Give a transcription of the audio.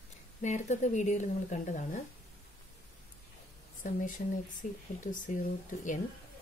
നേരത്തെ വീഡിയോയിൽ നമ്മൾ കണ്ടതാണ് summation x equal to 0 to n.